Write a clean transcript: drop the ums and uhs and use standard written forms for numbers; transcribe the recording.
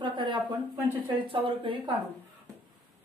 प्रकारे आपण 45चा वर्गही काढू.